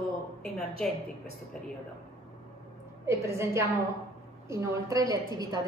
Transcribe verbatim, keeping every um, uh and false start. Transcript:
Emergente in questo periodo. E presentiamo inoltre le attività.